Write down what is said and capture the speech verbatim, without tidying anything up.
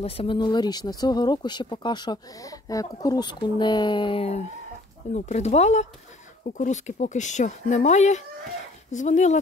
Минулорічна. Цього року ще поки що кукурузку не ну, придбала. Кукурузки поки що немає. Дзвонила.